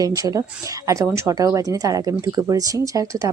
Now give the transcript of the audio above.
ছিল। আর তখন 6টাও বাজেনি, তার আগে আমি ঢুকে পড়েছি। যাই হোক, তো।